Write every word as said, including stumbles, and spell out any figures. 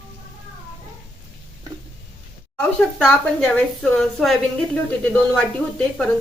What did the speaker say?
पाहू शकता, आपण ज्यावेळेस सोयाबीन घेतले होते ते दोन वाटी होते, परंतु.